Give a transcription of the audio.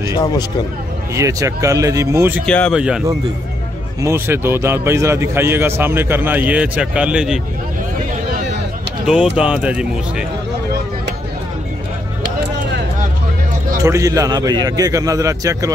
क्या मुश्किल। ये चेक कर ले जी। मुंह से क्या है भाईजान? मुंह से दो दांत। भाई जरा दिखाइएगा, सामने करना। ये चेक कर ले जी, दो दांत है जी मुंह से। थोड़ी जी लाना भाई, अगे करना जरा चेक।